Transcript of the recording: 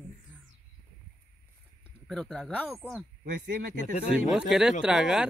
Pero tragado, con. Pues sí, métete todo. Si vos querés tragar.